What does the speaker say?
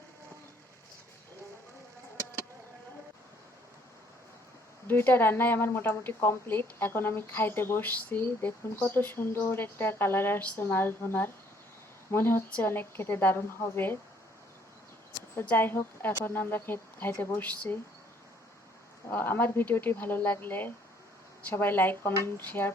দুইটা রান্নাই আমার মোটামুটি কমপ্লিট। এখন আমি খাইতে বসছি। দেখুন কত সুন্দর একটা কালার আসছে মাছ ভুনার, মনে হচ্ছে অনেক খেতে দারুণ হবে। তো যাই হোক, এখন আমরা খাইতে বসছি। আমার ভিডিওটি ভালো লাগলে সবাই like, comment, share.